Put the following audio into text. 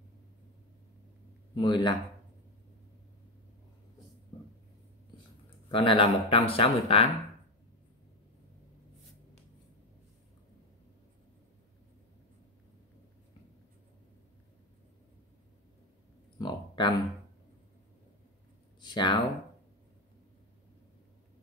Con này là 168. 106.